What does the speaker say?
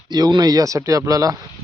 येऊ नये यासाठी आपल्याला.